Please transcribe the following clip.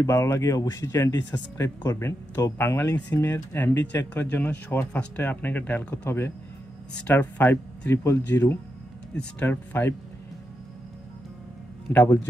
ভালো লাগে অবশ্যই চ্যানেলটি সাবস্ক্রাইব করবেন। তো বাংলালিংক সিমের এমবি চেক করার জন্য সবার ফার্স্টে আপনাকে ডায়াল করতে হবে *5000 *500।